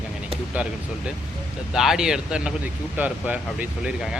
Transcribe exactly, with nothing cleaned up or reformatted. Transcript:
நீ க்யூட்டாக இருக்குன்னு சொல்லிட்டு. இந்த தாடி எடுத்தால் இன்னும் கொஞ்சம் க்யூட்டாக இருப்ப அப்படின்னு சொல்லியிருக்காங்க.